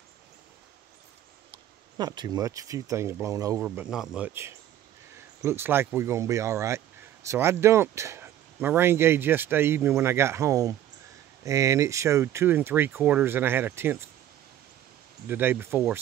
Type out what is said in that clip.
Not too much. A few things blown over, but not much. Looks like we're going to be all right. So I dumped my rain gauge yesterday evening when I got home, and it showed 2 3/4, and I had a tenth the day before.